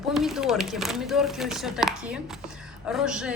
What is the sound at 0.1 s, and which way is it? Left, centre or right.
A woman's voice, centre.